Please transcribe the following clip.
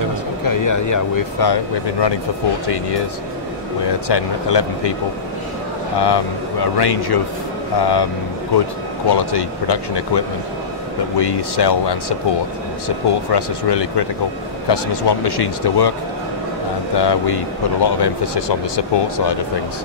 Okay, yeah. We've been running for 14 years. We're 10, 11 people. A range of good quality production equipment that we sell and support. Support for us is really critical. Customers want machines to work, and we put a lot of emphasis on the support side of things.